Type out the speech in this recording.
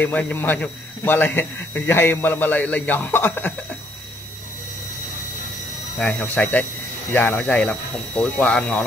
Mà lại dày mà lại nhỏ. Này, heo sạch đấy, da nó dày lắm, hôm tối qua ăn ngon.